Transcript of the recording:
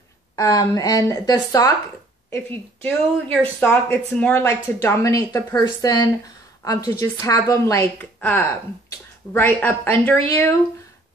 And the sock, if you do your sock, it's more like to dominate the person, to just have them like right up under you.